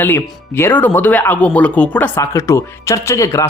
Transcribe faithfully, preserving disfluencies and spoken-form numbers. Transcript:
ಎರಡು ಮದುವೆ ಆಗುವ ಮೂಲಕವೂ ಕೂಡ ಸಾಕಷ್ಟು ಚರ್ಚೆಗೆ ಗ್ರಾಸ.